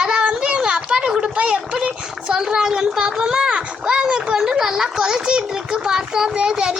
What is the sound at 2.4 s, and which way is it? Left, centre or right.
A child's voice, centre.